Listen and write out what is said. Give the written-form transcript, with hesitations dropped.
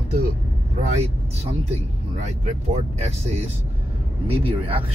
To write something, write report, essays, maybe reaction.